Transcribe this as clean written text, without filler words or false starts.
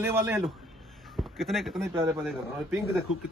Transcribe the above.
वाले हैं लोग, कितने कितने प्यारे प्यारे कलर। और पिंक देखो।